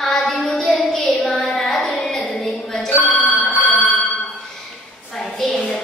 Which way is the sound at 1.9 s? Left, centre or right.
Centre.